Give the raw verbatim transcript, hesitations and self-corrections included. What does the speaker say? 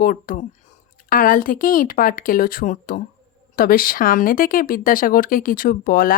করত, আড়াল থেকে ইট পাটকেলও ছুঁড়ত, তবে সামনে থেকে বিদ্যাসাগরকে কিছু বলা।